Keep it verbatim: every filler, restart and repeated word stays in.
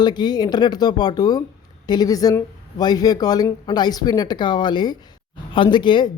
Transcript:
వాళ్ళకి ఇంటర్నెట్తో పాటు television, WiFi calling and high speed net కావాలి. అందుకే.